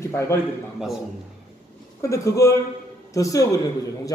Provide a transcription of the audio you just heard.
특히 발바리들이 많고. 맞습니다. 근데 그걸 더 씌워버리는 거죠. 농장.